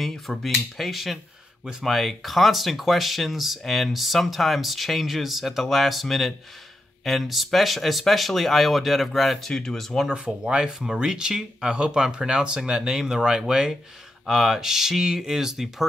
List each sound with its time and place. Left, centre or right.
0.4 s speech: centre
9.5 s speech: centre
10.0 s speech: centre